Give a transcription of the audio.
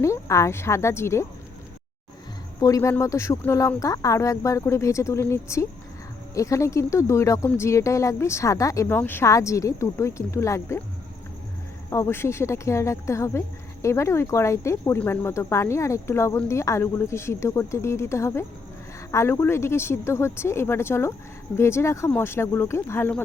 আর সাদা জিরে, পরিমাণ মতো শুকনো লঙ্কা আরও একবার করে ভেজে তুলে নিচ্ছি। এখানে কিন্তু দুই রকম জিরেটাই লাগবে, সাদা এবং জিরে দুটোই কিন্তু লাগবে, অবশ্যই সেটা খেয়াল রাখতে হবে। এবারে ওই কড়াইতে পরিমাণ মতো পানি আর একটু লবণ দিয়ে আলুগুলোকে সিদ্ধ করতে দিয়ে দিতে হবে। আলুগুলো এদিকে সিদ্ধ হচ্ছে। এবারে চলো ভেজে রাখা মশলাগুলোকে ভালো।